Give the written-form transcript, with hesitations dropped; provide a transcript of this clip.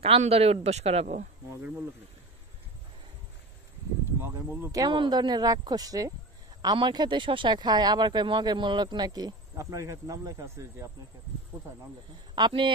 কান ধরে উঠবস করাবো। মগের মূল্য। কেমন ধরনের রাক্ষস রে, আমার খেতে শশা খায় আবার কয় মগের মুল্লুক নাকি। আপনার ক্ষেতে নাম লেখা আছে যে আপনার ক্ষেতে কোথায় নাম লেখা? আপনি।